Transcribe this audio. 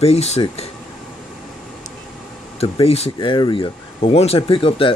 basic area. But once I pick up that